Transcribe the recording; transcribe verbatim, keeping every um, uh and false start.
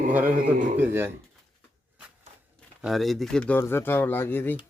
ঘরের ভেতর ঢুকে যায়। আর এদিকে দরজাটাও লাগিয়ে দিই।